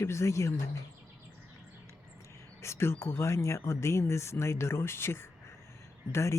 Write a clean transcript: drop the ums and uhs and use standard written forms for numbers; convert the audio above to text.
Взаємини. Спілкування – один із найдорожчих дарів.